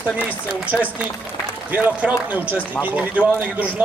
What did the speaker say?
Miejsce uczestnik, wielokrotny uczestnik indywidualnych i drużynowych.